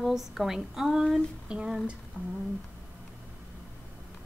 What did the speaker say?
Going on and on.